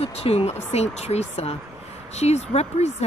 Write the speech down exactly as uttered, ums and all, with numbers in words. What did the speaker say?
The tomb of Saint Teresa. She is represented.